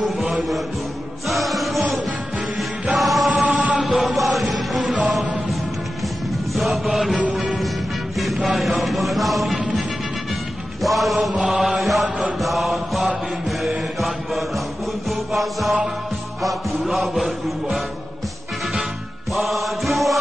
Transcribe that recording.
Menyerbu, serbu, tidak kembali pulang sebelum kita yang menang. Walau mayat terdapat di medan perang, untuk bangsa akulah berjuang. Maju.